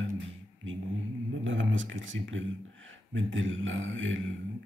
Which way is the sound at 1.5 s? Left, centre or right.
Right.